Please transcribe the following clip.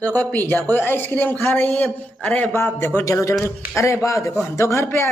तो कोई पिज्जा, कोई आइसक्रीम खा रही है। अरे बाप देखो, चलो चलो, अरे बाप देखो हम तो घर पे आ।